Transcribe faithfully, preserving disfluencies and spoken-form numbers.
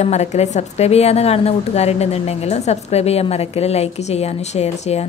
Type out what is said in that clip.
മറക്കല്ലേ. സബ്സ്ക്രൈബ് ചെയ്യാതെ കാണുന്ന കൂട്ടുകാരുണ്ടെന്നുണ്ടെങ്കിലും സബ്സ്ക്രൈബ് ചെയ്യാൻ മറക്കല്ലേ. ലൈക്ക് ചെയ്യാനും ഷെയർ ചെയ്യാനും.